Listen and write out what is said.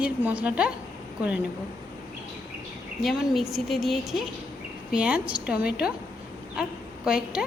মশলাটা করে নেব। যেমন মিক্সিতে দিয়েছি পেঁয়াজ, টমেটো আর কয়েকটা।